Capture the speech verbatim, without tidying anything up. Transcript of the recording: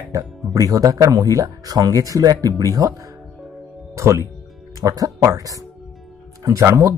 একটা বৃহদাকার মহিলা, সঙ্গে ছিল একটি বৃহৎ থলি অর্থাৎ পার্স, যার মধ্যে।